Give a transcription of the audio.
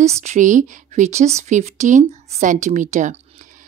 This tree, which is 15 centimeter.